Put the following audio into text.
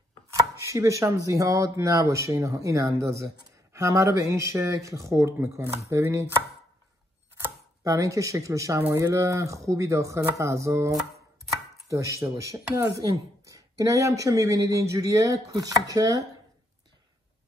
شیبش هم زیاد نباشه، این اندازه. همه رو به این شکل خرد می‌کنم. ببینید، برای اینکه شکل و شمایل خوبی داخل غذا داشته باشه. این از این. اینایی هم که می‌بینید اینجوریه کوچیکه.